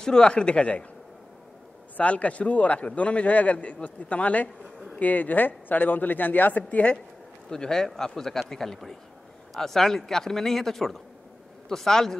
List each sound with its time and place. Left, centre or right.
0.0 s a man's voice: centre
2.0 s a man's voice: left
7.4 s speech: centre